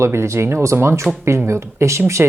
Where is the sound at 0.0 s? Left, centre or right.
Right.